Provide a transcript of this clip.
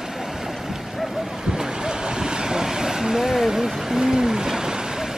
Ne, hustý.